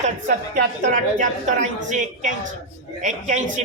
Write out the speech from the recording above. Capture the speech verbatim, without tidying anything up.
सत्याहत्तर, अठ्ठ्याहत्तर, ऐंशी, एक्क्याऐंशी, एक्क्याऐंशी.